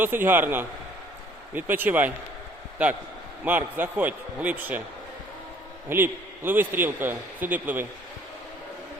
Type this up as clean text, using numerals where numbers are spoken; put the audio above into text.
Досить гарно. Відпочивай. Так, Марк, заходь глибше. Гліб, пливи стрілкою. Сюди пливи.